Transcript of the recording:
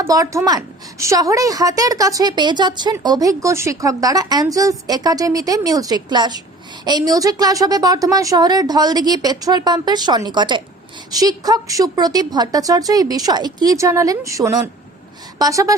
বর্ধমান শহরেই হাতের কাছে পেয়ে যাচ্ছেন অভিজ্ঞ শিক্ষক দ্বারা অ্যাঞ্জেলস একাডেমিতে মিউজিক ক্লাস। এই মিউজিক ক্লাস হবে বর্ধমান শহরের ঢলদিঘি পেট্রোল পাম্পের সন্নিকটে। শিক্ষক সুপ্রদীপ ভট্টাচার্য এই বিষয়ে কি জানালেন শুনুন। পাশাপাশি।